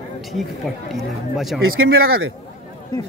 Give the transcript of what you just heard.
ठीक पट्टी लंबा चौड़ा। इसके में लगा दे।